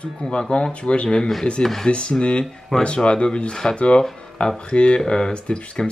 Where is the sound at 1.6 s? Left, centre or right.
Centre.